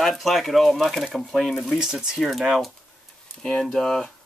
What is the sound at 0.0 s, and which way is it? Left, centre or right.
Speech, centre.